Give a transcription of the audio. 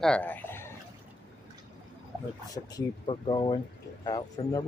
All right. Let's keep her going. Get out from the